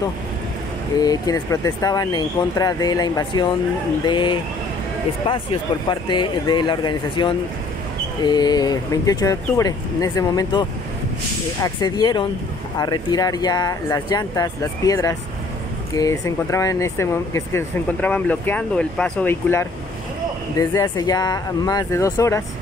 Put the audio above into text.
Quienes protestaban en contra de la invasión de espacios por parte de la organización 28 de octubre. En este momento accedieron a retirar ya las llantas, las piedras que se encontraban en este que se encontraban bloqueando el paso vehicular desde hace ya más de 2 horas.